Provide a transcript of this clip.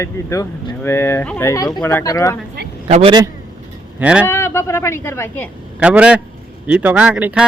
દીધું ને હવે જઈ બપોરા કરવા. કાપોરે હે ને? બપોરા પાણી કરવા કે. કાપોરે ઈ તો કાંકડી ખાય.